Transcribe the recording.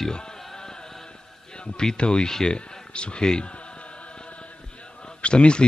Upitao ih je Suhejb: Šta mislite?